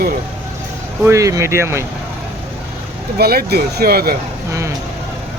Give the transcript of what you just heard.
ওই মিডিয়াম ওই। তো ভালোই তো 6000। হুম।